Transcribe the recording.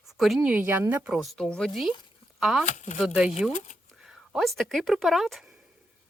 Вкорінюю я не просто у воді, а додаю ось такий препарат.